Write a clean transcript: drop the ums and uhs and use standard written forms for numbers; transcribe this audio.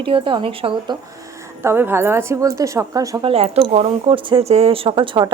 ভিডিওতে অনেক স্বাগত। তবে ভালো আছি বলতে সকাল সকাল এত গরম করছে যে সকাল 6টা।